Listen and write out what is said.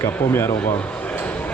Pomiarowa.